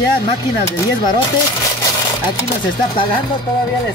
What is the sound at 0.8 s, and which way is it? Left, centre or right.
Speech, centre.